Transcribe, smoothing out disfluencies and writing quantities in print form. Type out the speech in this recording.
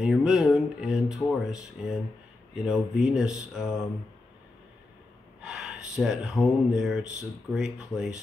And your moon in Taurus, and, you know, Venus set home there. It's a great place.